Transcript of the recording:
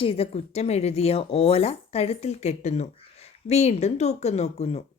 ചെയ്ത കുറ്റമെഴുതിയ ഓല കഴുത്തിൽ കെട്ടുന്നു. വീണ്ടും തൂക്കം നോക്കുന്നു.